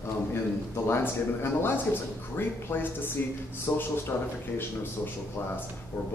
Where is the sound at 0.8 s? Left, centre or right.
Left.